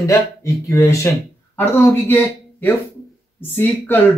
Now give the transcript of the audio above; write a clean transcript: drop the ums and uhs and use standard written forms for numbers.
Equation. അടുത്ത നോക്കിക്കേ, F is equal.